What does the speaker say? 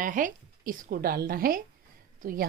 है, इसको डालना है। तो यहाँ।